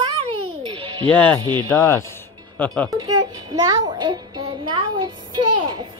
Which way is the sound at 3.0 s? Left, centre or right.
Centre.